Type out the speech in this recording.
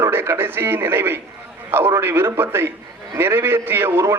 கடைசி நினைவை, அவருடைய விருப்பத்தை நிறைவேற்றிய ஒருவன்.